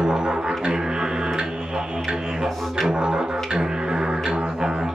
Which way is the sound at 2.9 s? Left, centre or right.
Centre.